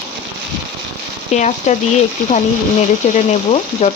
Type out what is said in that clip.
পেঁয়াজটা দিয়ে একটুখানি নেড়ে চেড়ে নেব।